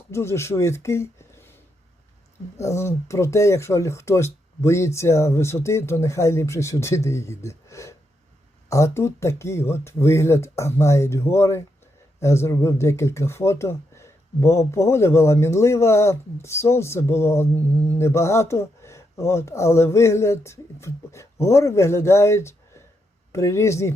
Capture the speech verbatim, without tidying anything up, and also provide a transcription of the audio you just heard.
Дуже швидкий. Е, Проте, якщо хтось боїться висоти, то нехай ліпше сюди не їде. А тут такий от вигляд мають гори. Я зробив декілька фото, бо погода була мінлива, сонце було небагато, от, але вигляд, гори виглядають при різній.